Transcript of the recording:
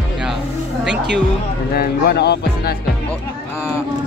Yeah. Thank you. And then you want to all personalized ke? Oh.